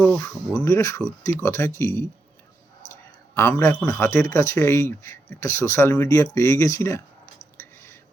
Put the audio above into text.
বন্ধুরা, সত্যি কথা কি, আমরা এখন হাতের কাছে এই একটা সোশ্যাল মিডিয়া পেয়ে গেছি না?